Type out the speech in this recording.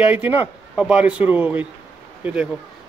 आई थी ना, अब बारिश शुरू हो गई। ये देखो।